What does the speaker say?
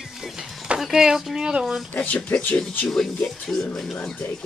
Okay, open the other one. That's your picture that you wouldn't get to and wouldn't let them take.